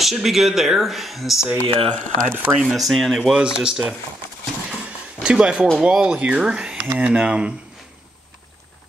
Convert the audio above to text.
Should be good there. Let's say I had to frame this in. It was just a 2x4 wall here, and